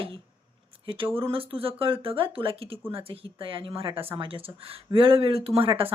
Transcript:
ह्याच्यावरूनच तुझं कळतं ग तुला किती कुणाचं हित आहे आणि मराठा समाजाचं. वेळोवेळी तू मराठा.